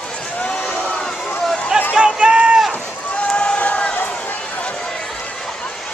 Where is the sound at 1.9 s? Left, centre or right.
Centre.